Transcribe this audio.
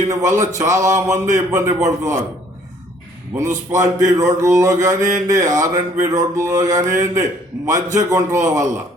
దీనివల్ల చాలామంది ఇబ్బంది పడుతున్నారు. మున్సిపాలిటీ రోడ్లలో కానివ్వండి, R&B రోడ్లలో కానివ్వండి, మధ్య గుంటల వల్ల.